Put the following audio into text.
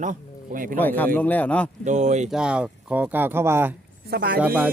เนาะพ่อแม่พี่น้อง ค่อยค่ำลงแล้วเนาะ โดย เจ้าขอกล่าวเข้าว่า สบายดี สบาย